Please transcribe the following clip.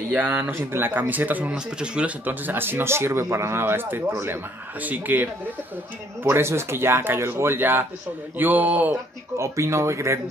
Ya no sienten la camiseta, son unos pechos fríos, entonces así no sirve para nada este problema. Así que por eso es que ya cayó el gol, ya yo opino.